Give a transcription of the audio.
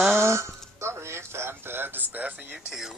Sorry, fanfare, despair for you too.